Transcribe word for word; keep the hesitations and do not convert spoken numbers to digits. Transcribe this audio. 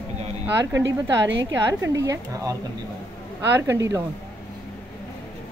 Are कंडी बता रहे हैं कि आर कंडी है, हाँ, are Kandi lawn. Are Kandi lawn.